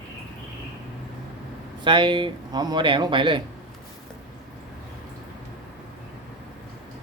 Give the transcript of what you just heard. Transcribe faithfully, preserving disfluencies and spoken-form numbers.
ใส่หอมหัวแดงลงไปเลย